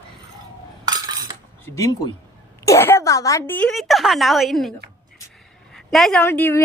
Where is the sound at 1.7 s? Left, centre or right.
Centre.